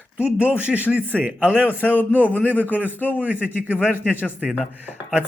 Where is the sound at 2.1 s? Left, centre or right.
Left.